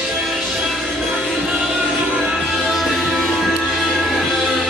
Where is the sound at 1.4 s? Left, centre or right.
Centre.